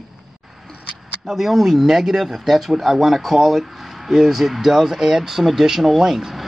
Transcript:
Now the only negative, if that's what I want to call it, is it does add some additional length.